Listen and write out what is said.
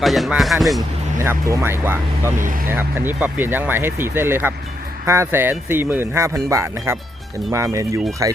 ก็ยันมา51นะครับ ตัวใหม่กว่าก็มีนะครับ คันนี้ปรับเปลี่ยนยางใหม่ให้ 4 เส้นเลยครับ 545,000 บาทนะครับยันมาแมนยูใคร